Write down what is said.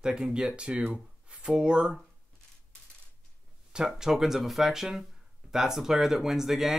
that can get to 4 tokens of affection, that's the player that wins the game.